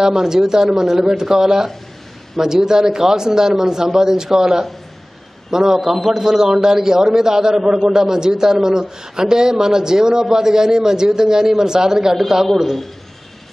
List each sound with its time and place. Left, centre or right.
0.0 s a man's voice: centre